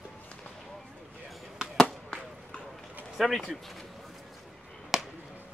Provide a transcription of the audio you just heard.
72.